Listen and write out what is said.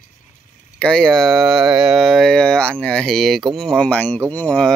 Cái anh thì cũng mằng cũng.